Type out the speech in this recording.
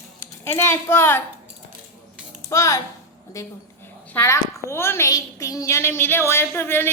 এনে পর পর। দেখুন সারাক্ষণ এই তিনজনে মিলে, ও একটু।